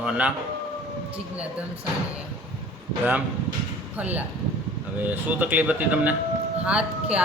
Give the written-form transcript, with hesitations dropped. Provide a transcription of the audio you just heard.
તમારું નામ? જિજ્ઞા ધમસાણીયા. ગામ? ફલ્લા. હવે શું તકલીફ હતી તમને? હાથ કે.